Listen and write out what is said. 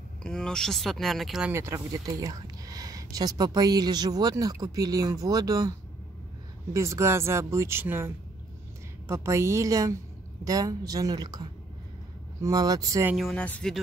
Ну, 600, наверное, километров где-то ехать. Сейчас попоили животных, купили им воду без газа обычную. Попоили, да, Жанулька? Молодцы, они у нас ведут.